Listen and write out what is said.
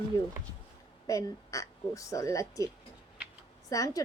อยู่ เป็นอกุศลจิต